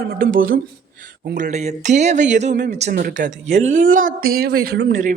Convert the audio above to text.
மட்டும் போதும், உங்களுடைய தேவை எதுவுமே மிச்சம் இருக்காது. எல்லா தேவைகளும் நிறைவு.